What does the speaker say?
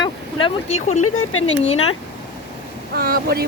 แล้วเมื่อกี้คุณไม่ได้เป็นอย่างนี้นะ พอดี